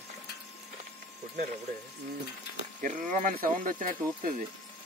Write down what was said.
కొట్టినారు అప్పుడే. గిర్రమని సౌండ్ వచ్చినట్టు ఊపుతుంది.